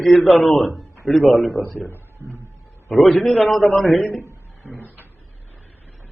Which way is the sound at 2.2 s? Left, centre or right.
Right.